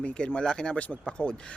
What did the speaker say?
Humingi kayo ng mga lucky numbers, magpa-code.